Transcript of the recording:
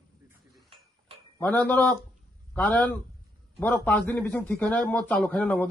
Mane norok current borok 5 din ni bising thik khainai mo chalu khaina nango.